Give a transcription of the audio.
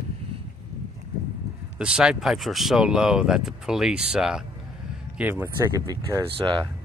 The side pipes were so low that the police gave him a ticket because